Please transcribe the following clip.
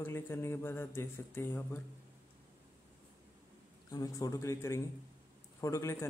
Click करने के बाद आप देख सकते हैं यहाँ पर हम एक फ़ोटो क्लिक करेंगे। Photo click.